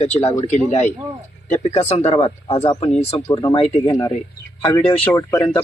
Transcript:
पिकाची लागवड केलेली आहे. त्या पिकासंदर्भात आज आपण ही संपूर्ण माहिती घेणार आहे. हा व्हिडिओ शेवटपर्यंत.